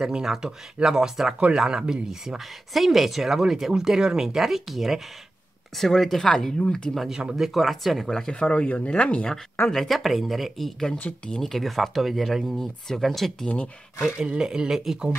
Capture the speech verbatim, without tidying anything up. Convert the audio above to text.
Terminato la vostra collana bellissima. Se invece la volete ulteriormente arricchire, se volete fargli l'ultima, diciamo, decorazione, quella che farò io nella mia, andrete a prendere i gancettini che vi ho fatto vedere all'inizio, gancettini e, le, le, i